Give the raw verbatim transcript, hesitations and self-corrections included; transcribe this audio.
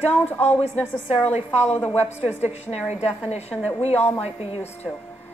Don't always necessarily follow the Webster's Dictionary definition that we all might be used to.